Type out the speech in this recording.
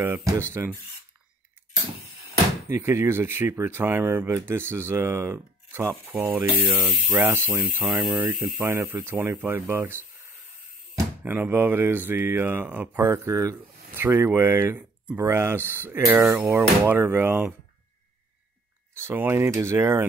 Piston. You could use a cheaper timer, but this is a top quality Grasslin timer. You can find it for 25 bucks. And above it is the a Parker three-way brass air or water valve. So all you need is air.